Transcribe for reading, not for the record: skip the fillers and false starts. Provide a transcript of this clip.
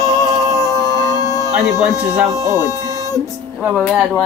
Honey Bunches of Oats. Remember we had one.